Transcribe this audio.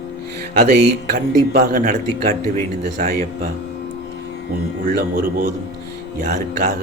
அதை கண்டிப்பாக நடத்தி காட்டுவேன் இந்த சாயப்பா. உன் உள்ளம் ஒருபோதும் யாருக்காக